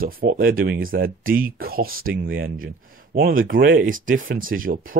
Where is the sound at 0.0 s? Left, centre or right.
Right.